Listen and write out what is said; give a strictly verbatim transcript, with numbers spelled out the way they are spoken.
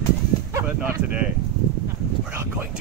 But not today. We're not going to.